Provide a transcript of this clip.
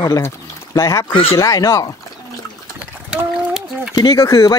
ລາຍຮັບຄືຈະຫຼາຍເນາະ. ທີ່ນີ້ก็คือว่า